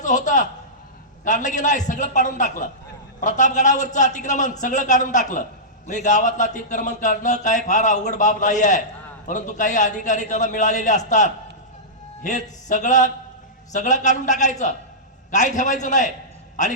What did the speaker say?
होता, काढलं की नाही? सगळं पाडून टाकलं. प्रतापगडावरचं अतिक्रमण सगळं काढून टाकलं. म्हणजे गावातलं अतिक्रमण काढणं काय फार अवघड बाब नाही आहे, परंतु काही अधिकारी त्यांना मिळालेले असतात. हे सगळं सगळं काढून टाकायचं, काय ठेवायचं नाही. आणि